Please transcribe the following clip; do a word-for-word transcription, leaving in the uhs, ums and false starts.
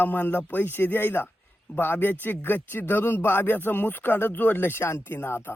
म्हणला पैसे द्यायला. बाब्याची गच्ची धरून बाब्याचं मुस्काडच जोडलं शांतीनं आता.